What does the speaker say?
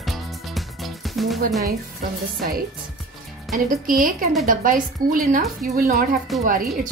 Move a knife from the sides. And if the cake and the dabba is cool enough, you will not have to worry. It